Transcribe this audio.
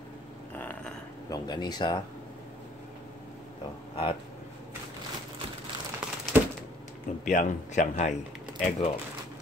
Longganisa. Ito, at lumpiang Shanghai, egg roll.